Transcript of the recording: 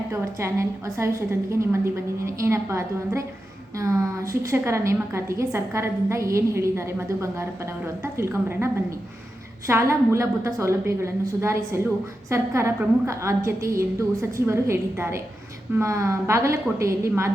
To our channel. ಹೊಸ ವಿಷಯದೊಂದಿಗೆ ನಿಮ್ಮೊಂದಿಗೆ ಬಂದಿದ್ದೀನಿ. ಏನಪ್ಪ ಅದು ಅಂದರೆ, ಶಿಕ್ಷಕರ ನೇಮಕಾತಿಗೆ ಸರ್ಕಾರದಿಂದ ಏನು ಹೇಳಿದ್ದಾರೆ ಮಧು ಬಂಗಾರಪ್ಪನವರು ಅಂತ ತಿಳ್ಕೊಂಬರೋಣ ಬನ್ನಿ. ಶಾಲಾ ಮೂಲಭೂತ ಸೌಲಭ್ಯಗಳನ್ನು ಸುಧಾರಿಸಲು ಸರ್ಕಾರ ಪ್ರಮುಖ ಆದ್ಯತೆ ಎಂದು ಸಚಿವರು ಹೇಳಿದ್ದಾರೆ. ಬಾಗಲಕೋಟೆಯಲ್ಲಿ.